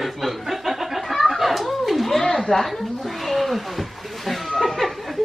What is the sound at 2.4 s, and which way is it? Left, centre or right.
Speech, centre.